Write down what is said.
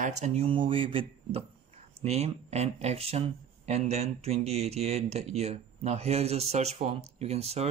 Adds a new movie with the name and action and then 2088 the year. Now here is a search form. You can search.